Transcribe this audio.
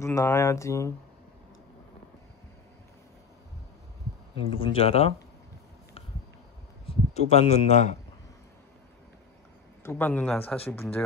눈 나와야지. 누군지 알아? 뚜반 누나. 뚜반 누나 사실 문제가.